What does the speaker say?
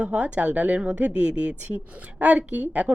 হওয়া চাল ডালের মধ্যে দিয়ে দিয়েছি। আর কি এখন।